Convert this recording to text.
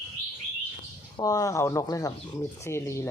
ก็เอานกเลยครับ มิดซีรี